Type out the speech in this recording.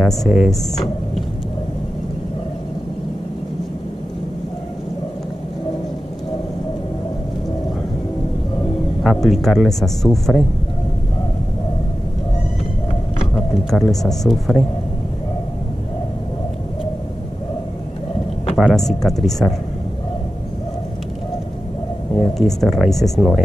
Hace es aplicarles azufre, para cicatrizar. Y aquí estas raíces nuevas.